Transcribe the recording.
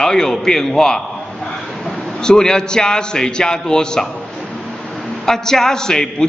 有变化，所以你要加水加多少？啊，加水不。